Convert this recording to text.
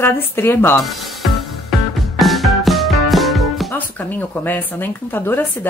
Estrada Extrema. Nosso caminho começa na encantadora cidade.